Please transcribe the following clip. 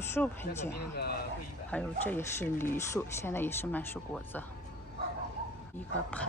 树盆景，还有这也是梨树，现在也是满是果子。一个盆。